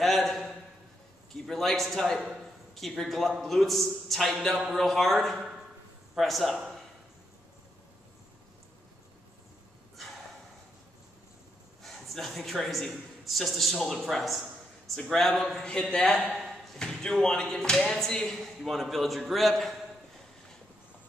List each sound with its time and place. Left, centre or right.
0.0 s a sound: centre
1.3 s a man's voice: centre
11.8 s a man's voice: centre
15.6 s speech: centre
16.3 s a man's voice: centre